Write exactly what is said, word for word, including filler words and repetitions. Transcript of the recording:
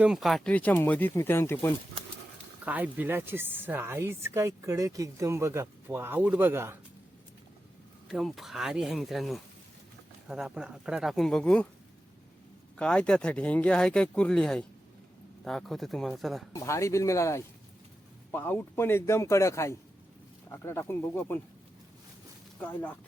एकदम काटरीच्या मधीत मित्रांनो ते पण. काय बिलाची साईज काय कडक एकदम बघा, पाऊट बघा, एकदम भारी आहे मित्रांनो. आता आपण आकडा टाकून बघू काय त्यात आहे, ढेंगे आहे काय कुर्ली आहे, दाखवतो तुम्हाला. चला, भारी बिल मिळाला आहे, पाऊट पण एकदम कडक आहे. आकडा टाकून बघू आपण काय लागतो.